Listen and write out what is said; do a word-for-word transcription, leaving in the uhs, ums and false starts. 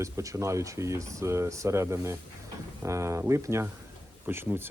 Десь починаючи із е, середини е, липня почнуться.